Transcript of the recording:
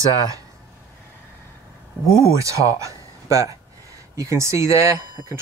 Woo, it's hot. But you can see there the